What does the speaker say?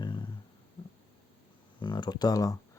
Rotala.